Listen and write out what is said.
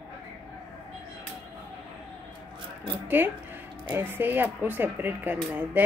Okay, ऐसे ही आपको separate करना है।